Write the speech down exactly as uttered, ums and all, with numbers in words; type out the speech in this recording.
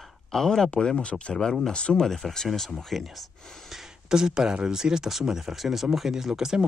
Ahora podemos observar una suma de fracciones homogéneas. Entonces, para reducir esta suma de fracciones homogéneas, lo que hacemos